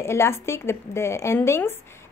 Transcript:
Elastic, the endings.